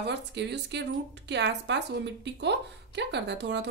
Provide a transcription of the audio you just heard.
के भी उसके रूट के आसपास वो मिट्टी को क्या करता है, थोड़ा।